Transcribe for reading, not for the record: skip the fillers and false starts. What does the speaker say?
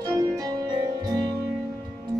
(no speech)